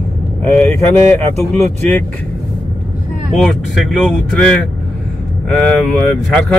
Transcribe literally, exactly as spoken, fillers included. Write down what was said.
এখানে এতগুলো check post, সেগুলো উতরে ঝাড়খণ্ড।